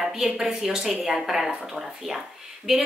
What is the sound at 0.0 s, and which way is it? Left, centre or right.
A woman's voice, centre.